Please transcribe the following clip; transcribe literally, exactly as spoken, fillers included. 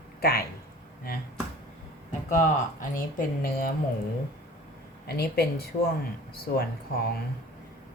ไก่นะ แล้วก็อันนี้เป็นเนื้อหมู อันนี้เป็นช่วงส่วนของ